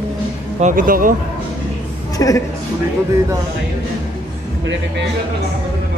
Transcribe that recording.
Pagod ako. Tuloy-tuloy na. Prepare.